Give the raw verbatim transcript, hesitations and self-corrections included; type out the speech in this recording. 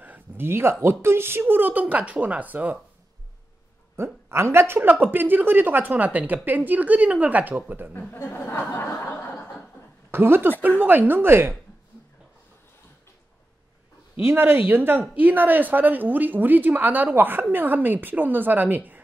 네가 어떤 식으로든 갖추어 놨어. 응? 안 갖추려고 뺀질거리도 갖추어놨다니까. 뺀질거리는 걸 갖추었거든. 그것도 쓸모가 있는 거예요. 이 나라의 연장, 이 나라의 사람이, 우리, 우리 지금 안 하려고 한 명 한 명이 필요 없는 사람이.